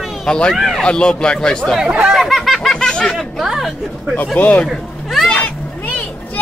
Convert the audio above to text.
I love black light stuff. Oh shit. A bug. A bug. Me.